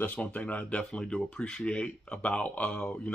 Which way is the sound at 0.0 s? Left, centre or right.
Left.